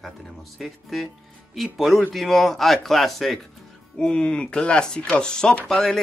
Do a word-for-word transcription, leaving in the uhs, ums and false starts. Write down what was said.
Acá tenemos este. Y por último, a classic, un clásico sopa de leche.